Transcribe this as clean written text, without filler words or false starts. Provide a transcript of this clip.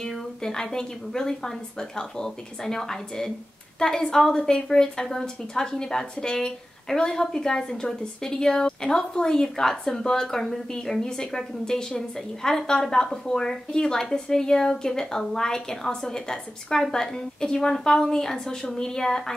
Then I think you would really find this book helpful, because I know I did. That is all the favorites I'm going to be talking about today. I really hope you guys enjoyed this video, and hopefully you've got some book or movie or music recommendations that you hadn't thought about before. If you like this video, give it a like and also hit that subscribe button. If you want to follow me on social media, I